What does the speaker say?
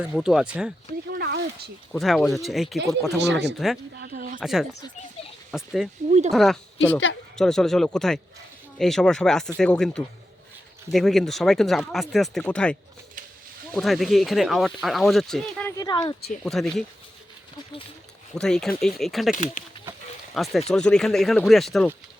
ভূতও আছে। হ্যাঁ, কোথায় আওয়াজ হচ্ছে? এই কি কথা বলো না কিন্তু। হ্যাঁ, আচ্ছা আস্তে। না, চলো চলো চলো চলো। কোথায়? এই সবাই সবাই আস্তে আস্তে এগো কিন্তু, দেখবে কিন্তু সবাই কিন্তু আস্তে আস্তে। কোথায় কোথায় দেখি, এখানে আওয়াজ আওয়াজ হচ্ছে। এখানে কি আওয়াজ হচ্ছে? কোথায় দেখি, কোথায়? এইখানটা কি? আস্তে চলো চলো, এখানে এখানে ঘুরে আসি, চলো।